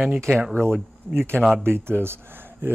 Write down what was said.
And you cannot beat this.